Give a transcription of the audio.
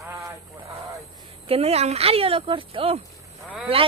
Que no digan, Mario lo cortó.